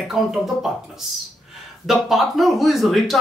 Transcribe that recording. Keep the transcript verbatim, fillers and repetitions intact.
Account of the partners. The partner who is retired.